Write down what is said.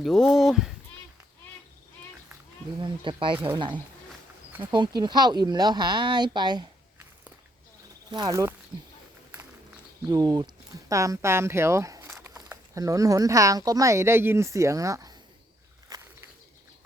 อยู่ หรือมันจะไปแถวไหน มันคงกินข้าวอิ่มแล้วหายไป ว่ารถ อยู่ตามแถว ถนนหนทางก็ไม่ได้ยินเสียงเนาะ